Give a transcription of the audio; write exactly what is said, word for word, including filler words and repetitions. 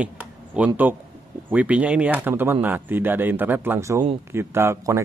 Untuk WiFi-nya ini ya teman-teman. Nah, tidak ada internet, langsung kita connect.